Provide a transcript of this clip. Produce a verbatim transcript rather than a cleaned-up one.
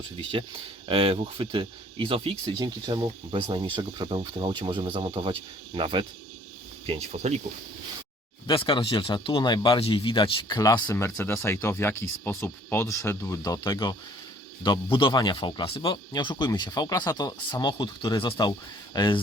Oczywiście e, w uchwyty Isofix, dzięki czemu bez najmniejszego problemu w tym aucie możemy zamontować nawet pięć fotelików. Deska rozdzielcza. Tu najbardziej widać klasy Mercedesa i to, w jaki sposób podszedł do tego, do budowania V-klasy, bo nie oszukujmy się, V-klasa to samochód, który został e,